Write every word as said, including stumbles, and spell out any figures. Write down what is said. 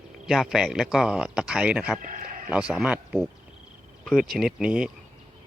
หญ้าแฝกและก็ตะไคร้นะครับ เราสามารถปลูก พืชชนิดนี้